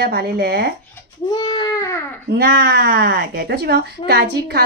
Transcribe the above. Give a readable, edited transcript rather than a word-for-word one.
ဘာလေးလဲ။ ငါ။ ငါ။ကဲပြောကြည့်ပါဦး။ကကြီးခ။